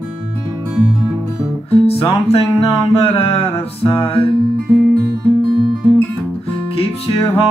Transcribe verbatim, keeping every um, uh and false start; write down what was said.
Something known but out of sight keeps you.